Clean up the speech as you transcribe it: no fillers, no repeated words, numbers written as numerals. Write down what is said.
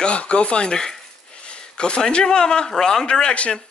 Go find her. Go find your mama. Wrong direction.